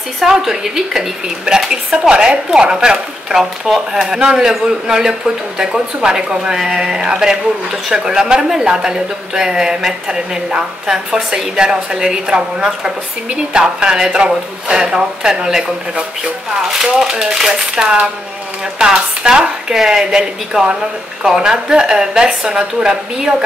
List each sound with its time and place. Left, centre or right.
0.2 s speech: centre
17.5 s a sound: right
18.8 s speech: centre